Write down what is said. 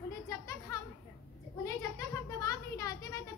उन्हें जब तक हम दबाव नहीं डालते, वह तब।